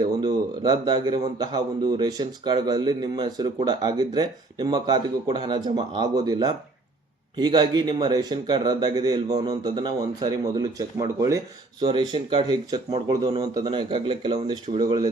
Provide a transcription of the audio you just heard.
ಒಂದು ರದ್ದಾಗಿರುವಂತಹ ಒಂದು ರೇಷನ್ಸ್ ಕಾರ್ಡ್ಗಳಲ್ಲಿ ನಿಮ್ಮ ಹೆಸರು ಕೂಡ ಆಗಿದ್ರೆ ನಿಮ್ಮ ಖಾತೆಗೂ ಕೂಡ ಹಣ ಜಮಾ ಆಗೋದಿಲ್ಲ. ಹೀಗಾಗಿ ನಿಮ್ಮ ರೇಷನ್ ಕಾರ್ಡ್ ರದ್ದಾಗಿದೆ ಇಲ್ವೋ ಅನ್ನುವಂಥದ್ದನ್ನ ಒಂದ್ಸಾರಿ ಮೊದಲು ಚೆಕ್ ಮಾಡ್ಕೊಳ್ಳಿ. So ration card ಹೇಗೆ ಚೆಕ್ ಮಾಡ್ಕೊಳ್ಳೋದು ಅನ್ನುವಂಥದ್ದನ್ನ ಈಗಾಗಲೇ ಕೆಲವೊಂದಿಷ್ಟು ವಿಡಿಯೋಗಳಲ್ಲಿ.